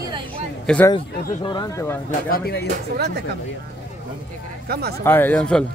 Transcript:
Ese es sobrante, va. Sobrante, cama. Cama, sobrante. Ah, ya un solo.